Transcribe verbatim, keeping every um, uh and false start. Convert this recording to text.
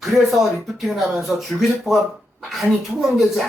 그래서 리프팅을 하면서 줄기세포가 많이 통용되지.